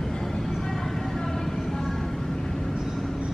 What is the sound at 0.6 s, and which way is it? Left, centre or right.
Vehicle, centre.